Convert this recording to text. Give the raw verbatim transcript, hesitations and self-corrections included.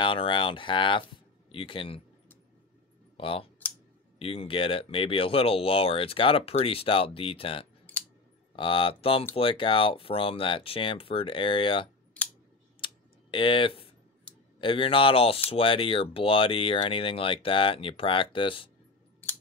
Around half, you can, well, you can get it maybe a little lower. It's got a pretty stout detent. Uh, thumb flick out from that chamfered area. If, if you're not all sweaty or bloody or anything like that and you practice,